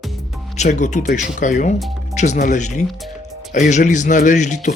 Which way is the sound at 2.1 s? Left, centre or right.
Left.